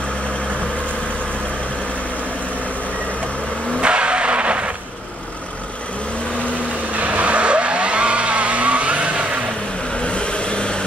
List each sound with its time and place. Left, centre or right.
3.8 s vehicle: right
7.0 s vehicle: right
10.0 s vehicle: left